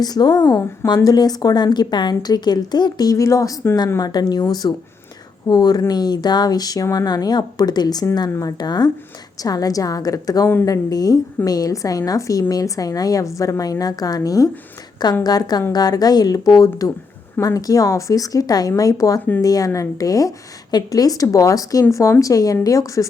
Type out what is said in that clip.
ఆఫీస్లో మందులు వేసుకోవడానికి ప్యాంట్రీకి వెళ్తే టీవీలో వస్తుందన్నమాట న్యూసు. ఊరిని ఇదా విషయం అని అప్పుడు తెలిసిందనమాట. చాలా జాగ్రత్తగా ఉండండి, మేల్స్ అయినా ఫీమేల్స్ అయినా ఎవరమైనా కానీ కంగారు కంగారుగా వెళ్ళిపోవద్దు. మనకి ఆఫీస్కి టైం అయిపోతుంది అని అంటే అట్లీస్ట్ బాస్కి ఇన్ఫామ్ చేయండి. ఒక